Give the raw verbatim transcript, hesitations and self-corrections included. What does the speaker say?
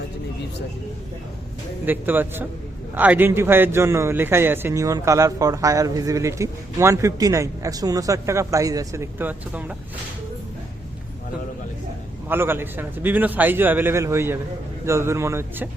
জন্য বিপস আছে। দেখতে পাচ্ছ, আইডেন্টিফাইয়ের জন্য লেখাই আছে neon colour for higher visibility। One fifty nine, একশো উনষাট টাকা প্রাইস আছে, দেখতে পাচ্ছ তোমরা। ভালো ভালো কালেকশন। ভালো কালেকশন আছে, বিভিন্ন সাইজও অ্যাভেলেবেল হয়ে যাবে যতদূর মনে হচ্ছে।